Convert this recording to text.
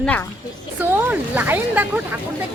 না। So line দেখো, ঠাকুর।